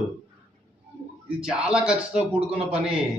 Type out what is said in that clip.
ఇది చాలా ఖర్చుతో కూడుకున్న పని.